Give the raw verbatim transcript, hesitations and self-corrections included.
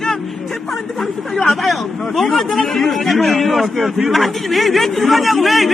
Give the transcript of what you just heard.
지금 체포하는데 당신 빨리 와봐요. 뭐가 내가 잘못했냐고요. 만지지 왜, 왜 뒤로 가냐고, 왜,